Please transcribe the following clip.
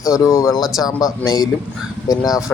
ഒരു വെള്ളച്ചാമ്പ മെയിലും പിന്നെ.